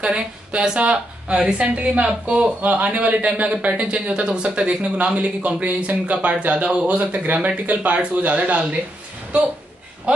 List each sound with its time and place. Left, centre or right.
0.0 s a man's voice: right
10.1 s speech: right